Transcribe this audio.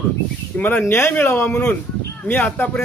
की मला न्याय मिळावा म्हणून मी आतापर्यंत.